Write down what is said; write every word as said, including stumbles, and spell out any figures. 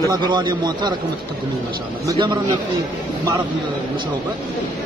L'agroalimentaire راكم متقدمين ما شاء الله، مادام رانا في معرض المشروبات.